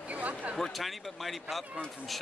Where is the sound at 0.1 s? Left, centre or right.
Right.